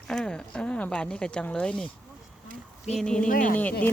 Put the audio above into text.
เออ เออ บาดนี้ก็จังเลยนี่ นี่ นี่ นี่ นี่ นี่